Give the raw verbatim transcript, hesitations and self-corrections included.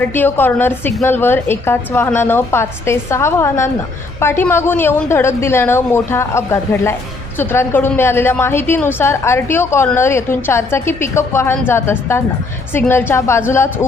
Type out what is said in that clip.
R T O corner सिग्नलवर एकाच वाहनानं पाच ते सहा वाहनांना पाठीमागून येऊन धडक दिल्यानं मोठा अपघात घडलाय. सूत्रांकडून मिळालेल्या माहितीनुसार R T O corner येथून चारचाकी पिकअप वाहन जात असताना सिग्नलच्या बाजूलाच.